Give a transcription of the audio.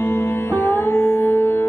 (no speech)